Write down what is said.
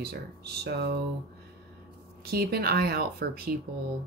So keep an eye out for people.